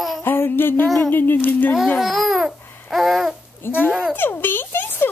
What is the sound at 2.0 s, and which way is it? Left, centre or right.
Babbling, centre.